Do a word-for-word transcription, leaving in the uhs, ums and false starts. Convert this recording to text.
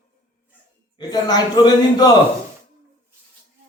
এটা নাইট্রোবেনজিন তো।